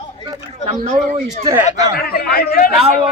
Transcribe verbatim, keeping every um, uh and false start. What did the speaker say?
ನಮ್ಮ ನೋವು ಇಷ್ಟೇ. ನಾವು.